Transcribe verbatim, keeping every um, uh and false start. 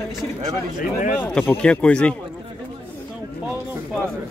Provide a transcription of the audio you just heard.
Tá pouquinha coisa, hein? São Paulo não para.